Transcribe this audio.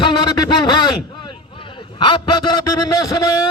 বিপুল ভাই, আপনারা যারা বিভিন্ন সময়ে।